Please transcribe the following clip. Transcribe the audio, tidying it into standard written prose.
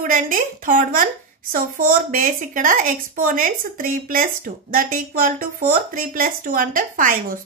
చూడండి third one. So 4 base ఇక్కడ exponents 3 + 2 that equal to 4, 3 + 2 అంటే 5 వస్తుంది.